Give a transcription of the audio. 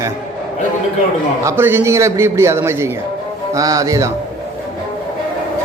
அப்புறம் செஞ்சீங்களா? இப்படி இப்படி அதை மாதிரி செய்யுங்க. ஆ, அதே தான்.